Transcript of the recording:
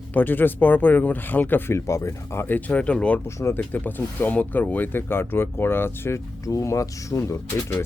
Party dress পরার পর এরকম একটা হালকা ফিল পাবেন। আর এছাড়া এটা লোয়ার পোর্শনটা দেখতে পাচ্ছেন, চমৎকার ওয়েতে কাটওয়ার্ক করা আছে, টু মাচ সুন্দর এই ড্রেস।